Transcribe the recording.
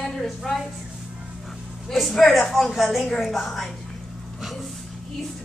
Is right. The spirit of Anka lingering behind. Is he's to